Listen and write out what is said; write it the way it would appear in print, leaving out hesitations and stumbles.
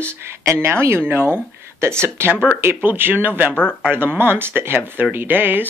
And now you know that September, April, June, November are the months that have 30 days.